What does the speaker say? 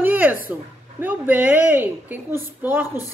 Isso, meu bem, quem com os porcos.